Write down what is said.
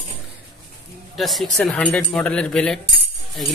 এটা 600 মডেলের বেলেট।